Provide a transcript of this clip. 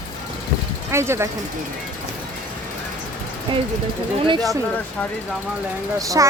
এই যে দেখেন, এই যে দেখেন, অনেক সুন্দর। শাড়ি, জামা, লেহেঙ্গা।